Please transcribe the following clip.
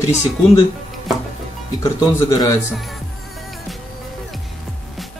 3 секунды, и картон загорается.